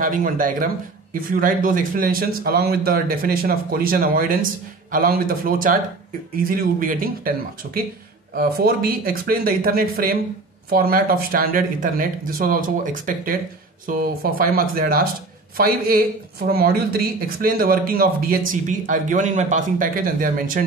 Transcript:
Having one diagram. If you write those explanations along with the definition of collision avoidance along with the flow chart, easily you would be getting 10 marks. Okay. 4B, explain the Ethernet frame format of standard Ethernet. This was also expected. So for 5 marks they had asked. 5A, for module 3, explain the working of DHCP. I've given in my passing package and they are mentioned.